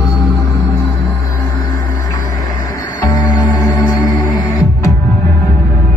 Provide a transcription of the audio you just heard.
(no speech)